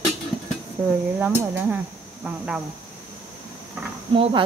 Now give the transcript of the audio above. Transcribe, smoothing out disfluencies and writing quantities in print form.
Xưa dữ lắm rồi đó ha, bằng đồng. Mô Phật.